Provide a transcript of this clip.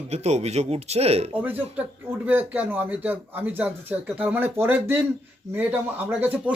তো অভিযোগ উঠছে। অভিযোগটা উঠবে কেন আমি জানতে চাই। তার মানে পরের দিন মেয়েটা আমরা গেছি।